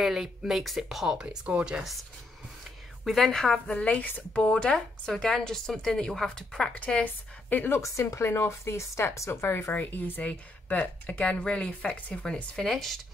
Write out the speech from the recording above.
Really makes it pop. It's gorgeous. We then have the lace border. So again, just something that you'll have to practice. It looks simple enough. These steps look very, very easy, but again, really effective when it's finished.